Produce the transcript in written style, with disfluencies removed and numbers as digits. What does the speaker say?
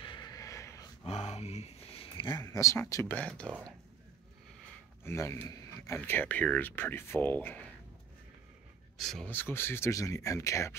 Yeah, that's not too bad though. And then end cap here is pretty full. So let's go see if there's any end caps.